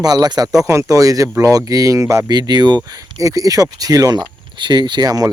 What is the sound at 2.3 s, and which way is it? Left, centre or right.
Speech, right.